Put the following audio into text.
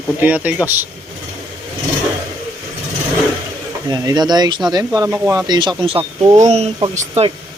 Kunti yata yung gas. Ayan, idadiagnose natin para makuha natin yung saktong-saktong pag-start.